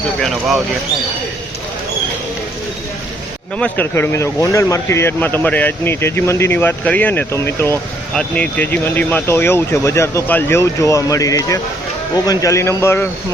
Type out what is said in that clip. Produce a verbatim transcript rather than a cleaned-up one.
રૂપિયાનો ભાવ છે. નમસ્કાર ખેડૂત મિત્રો, ગોંડલ માર્કેટ યાર્ડમાં તમારે આજની તેજી મંદીની વાત કરીએ ને તો મિત્રો, આજની તેજી મંદીમાં તો એવું છે, બજાર તો કાલ જેવું જ જોવા મળી રહી છે. ઓગણચાલીસ નંબર.